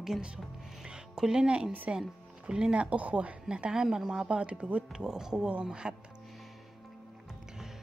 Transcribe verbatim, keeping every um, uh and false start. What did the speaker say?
جنسه. كلنا إنسان، كلنا أخوة، نتعامل مع بعض بود وأخوة ومحبة.